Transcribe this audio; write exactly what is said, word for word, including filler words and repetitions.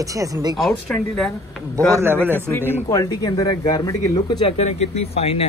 अच्छे हसन भाई। आउटस्टैंडिंग है। बहुत लेवल है। प्रीमियम क्वालिटी के अंदर है। गारमेंट की लुक चेक करें, कितनी फाइन है।